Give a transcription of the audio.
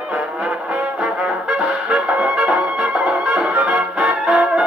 (no speech)